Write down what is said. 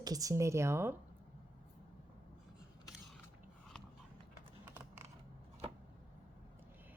지내렴.